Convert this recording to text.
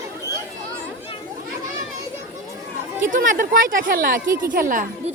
কি তোমাদের কয়টা খেলা, কি কি খেলা?